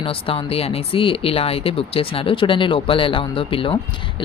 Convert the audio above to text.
వస్తూ ఉంది అనేసి ఇలా అయితే బుక్ చేసినారు. చూడండి లోపల ఎలా ఉందో పిల్లో.